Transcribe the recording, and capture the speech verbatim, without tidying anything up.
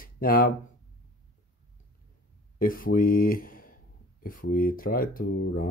Now, if we if we try to run.